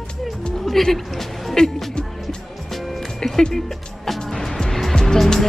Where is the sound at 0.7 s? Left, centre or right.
Centre.